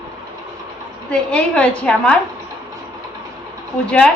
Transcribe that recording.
তো এই হয়েছে আমার পূজার।